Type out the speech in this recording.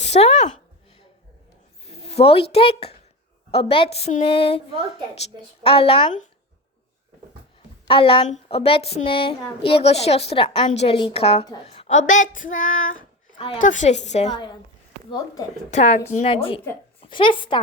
Co? Wojtek? Obecny. Wojtek. Alan. Alan, obecny. Jego siostra Angelika. Obecna. To wszyscy. Wojtek. Tak, na Przestań.